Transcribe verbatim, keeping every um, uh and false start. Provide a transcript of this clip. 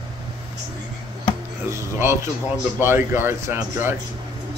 This is also from the Bodyguard soundtrack.